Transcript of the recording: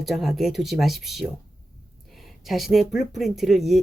결정하게 두지 마십시오. 자신의 blueprint를.